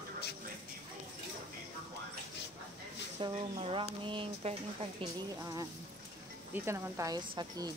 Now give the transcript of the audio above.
So, maraming pwedeng pagpilian. Dito naman tayo sa